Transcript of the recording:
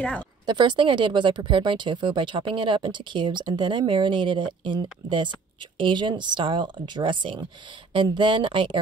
Out. The first thing I did was I prepared my tofu by chopping it up into cubes, and then I marinated it in this Asian style dressing. And then I air